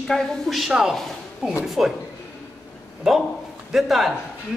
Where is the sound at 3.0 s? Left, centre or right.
Centre.